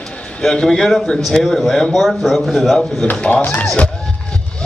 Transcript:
Yo, can we give it up for Taylor Lamborn for opening it up with an awesome set?